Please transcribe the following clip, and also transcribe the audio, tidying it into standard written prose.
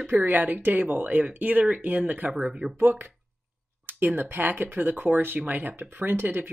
Periodic table, either in the cover of your book, in the packet for the course. You might have to print it if